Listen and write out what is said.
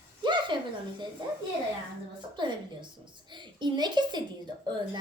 Diğer tarafa dönmek istediğinizde diğer ayağınızı basıp dönebiliyorsunuz. İnmek istediğinizde önden.